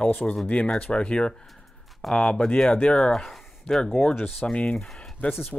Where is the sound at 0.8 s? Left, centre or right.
Left.